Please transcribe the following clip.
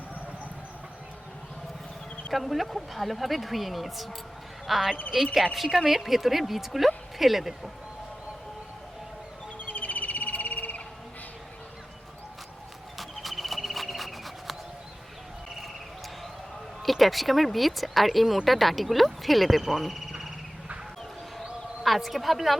ক্যাপসিকামগুলো খুব ভালোভাবে ধুয়ে নিয়েছি, আর এই ক্যাপসিকামের ভেতরের বীজগুলো ফেলে দেব। এই ক্যাপসিকামের বীজ আর এই মোটা ডাঁটিগুলো ফেলে দেবো আমি। আজকে ভাবলাম।